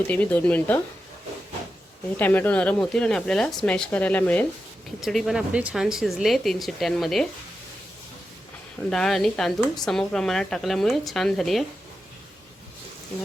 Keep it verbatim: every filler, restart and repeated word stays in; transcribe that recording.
होते मी दोन मिनटं, म्हणजे टॅमॅटो नरम होतील आणि आपल्याला स्मॅश करायला मिळेल. खिचडी पण आपली छान शिजले तीन शिट्ट्यांमध्ये. डाळ आणि तांदूळ समप्रमाणात टाकल्यामुळे छान झाली आहे.